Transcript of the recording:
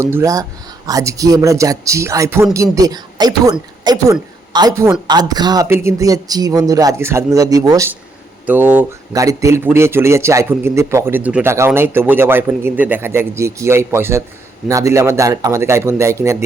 বন্ধুরা, আজকে আমরা যাচ্ছি আইফোন কিনতে। IPhone iPhone iPhone, আধখা apple কিনতে যাচ্ছি বন্ধুরা। আজকে স্বাধীনতা দিবস, তো গাড়ির তেল পুড়িয়ে চলে যাচ্ছি আইফোন কিনতে। পকেটে দুটো টাকাও নাই, তবুও যাবো আইফোন কিনতে। দেখা যাক যে কী হয়, পয়সা না দিলে আমাদেরকে আইফোন দেয় কিনা।